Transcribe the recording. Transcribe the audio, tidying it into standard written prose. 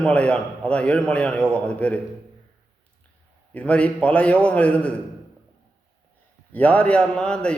ஏழுமலையான், அதான் ஏழுமலையான் யோகம் அது பேர். இது மாதிரி பல யோகங்கள் இருந்தது. யார் யாரெல்லாம் இந்த